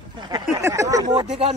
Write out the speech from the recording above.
हाँ, मोदी का।